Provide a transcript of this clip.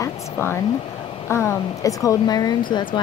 That's fun. It's cold in my room, so that's why.